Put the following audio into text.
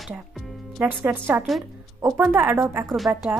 Tab. Let's get started. Open the Adobe Acrobat tab.